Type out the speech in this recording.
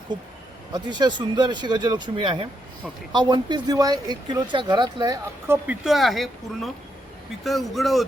खूप अतिशय सुंदर अशी गजलक्ष्मी आहे. हा वन पीस दिवा आहे, 1 किलोच्या घरातला आहे. अख्खं पितळ आहे, पूर्ण पितळ उघडं.